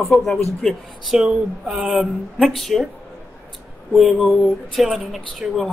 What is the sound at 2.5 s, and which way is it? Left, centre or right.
Speech, centre.